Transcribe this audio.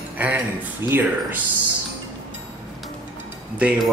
and fierce. They